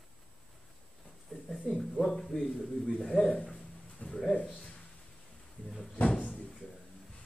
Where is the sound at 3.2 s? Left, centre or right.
Left.